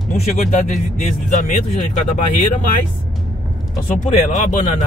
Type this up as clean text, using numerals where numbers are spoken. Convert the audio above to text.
Não chegou de dar deslizamento, justamente por causa da barreira, mas passou por ela. Ó a banana.